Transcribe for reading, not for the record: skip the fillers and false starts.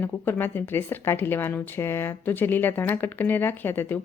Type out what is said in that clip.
કુકરમાંથી pressure કાઢી લેવાનું છે. તો જે લીલા ધાણા કટ કરીને રાખ્યા હતા તે.